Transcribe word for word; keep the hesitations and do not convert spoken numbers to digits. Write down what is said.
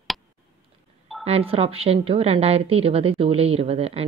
Answer option to, രണ്ടായിരത്തി ഇരുപത് July ഇരുപത്.